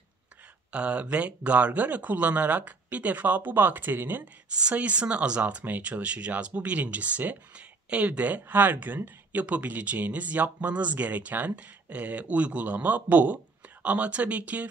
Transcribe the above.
Ve gargara kullanarak bir defa bu bakterinin sayısını azaltmaya çalışacağız. Bu birincisi. Evde her gün yapabileceğiniz, yapmanız gereken uygulama bu. Ama tabii ki